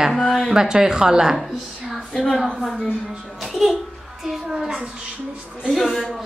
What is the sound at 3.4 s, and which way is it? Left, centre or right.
A child's voice, centre.